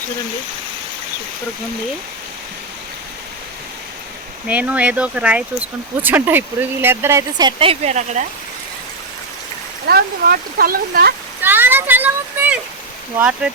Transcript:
చూడండి, సూపర్గా ఉంది. నేను ఏదో ఒక రాయి చూసుకొని కూర్చుంటా ఇప్పుడు. వీళ్ళిద్దరు అయితే సెట్ అయిపోయారు అక్కడ. ఎలా ఉంది వాటర్? చల్లగా ఉందా? చాలా చల్లగా ఉంది. వాటర్.